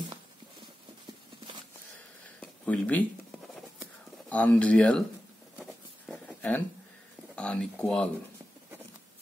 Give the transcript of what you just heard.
Will be unreal and unequal.